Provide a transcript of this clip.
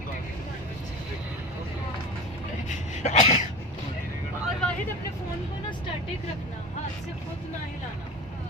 और वाहिद अपने फ़ोन को ना स्टैटिक रखना, हाथ से खुद ना हिलाना।